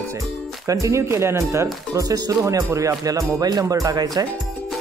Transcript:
Continue केल्यानंतर process सुरू होण्यापूर्वी आपल्याला मोबाईल नंबर टाकायचा आहे.